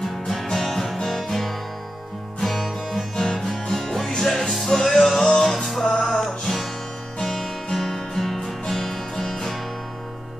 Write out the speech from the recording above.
Ujrzeć twoją twarz.